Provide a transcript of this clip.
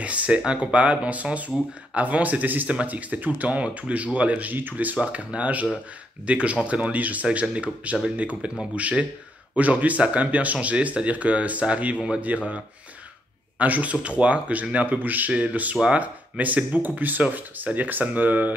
C'est incomparable dans le sens où avant c'était systématique, c'était tout le temps, tous les jours allergie, tous les soirs carnage. Dès que je rentrais dans le lit, je savais que j'avais le nez complètement bouché. Aujourd'hui, ça a quand même bien changé, c'est-à-dire que ça arrive, on va dire, un jour sur trois que j'ai le nez un peu bouché le soir, mais c'est beaucoup plus soft, c'est-à-dire que ça ne me,